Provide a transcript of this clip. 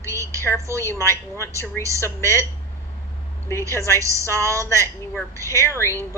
Be careful, you might want to resubmit because I saw that you were pairing.